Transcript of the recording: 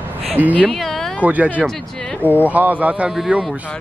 İyiyim, kocacığım. Kocacığım. Oha, zaten biliyormuş.